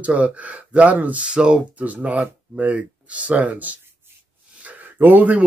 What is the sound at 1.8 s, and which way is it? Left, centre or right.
A man's voice, right.